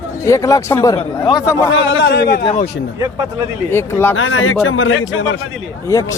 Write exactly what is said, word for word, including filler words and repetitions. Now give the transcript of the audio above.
एक लाख शंभर. समोर लक्ष्मी घेतल्या मावशींना. एक पाचला दिली. एक लाख नाही नाही, एक शंभर. शंभरला घेतल्या मावशी. एक.